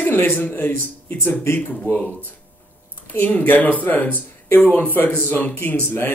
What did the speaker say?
Second lesson is it's a big world. In Game of Thrones, everyone focuses on King's Landing.